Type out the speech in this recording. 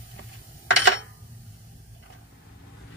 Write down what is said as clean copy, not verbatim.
(no speech)